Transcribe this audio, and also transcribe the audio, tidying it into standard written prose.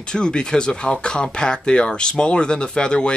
Too, because of how compact they are, smaller than the Featherway.